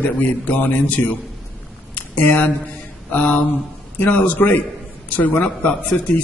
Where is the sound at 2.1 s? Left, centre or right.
Left.